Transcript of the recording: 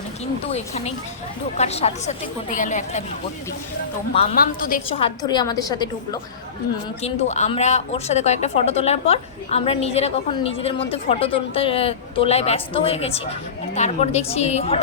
কিন্তু এখানে ঢোকার সাথে সাথে ঘটে গেল একটা বিপত্তি। তো মামাম তো দেখছো হাত ধরে আমাদের সাথে ঢুকলো, কিন্তু আমরা ওর সাথে কয়েকটা ফটো তোলার পর আমরা নিজেরা কখন নিজেদের মধ্যে ফটো তোলায় ব্যস্ত হয়ে গেছি। তারপর দেখছি হঠাৎ।